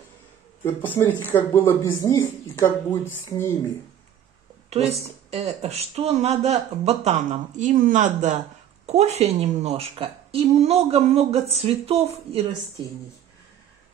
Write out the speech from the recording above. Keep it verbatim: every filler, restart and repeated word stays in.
И вот посмотрите, как было без них и как будет с ними. То есть, э, что надо ботанам? Им надо кофе немножко и много-много цветов и растений.